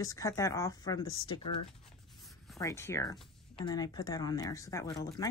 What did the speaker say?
Just cut that off from the sticker right here. And then I put that on there so that way it'll look nice.